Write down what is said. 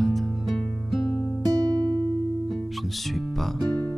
Je ne suis pas.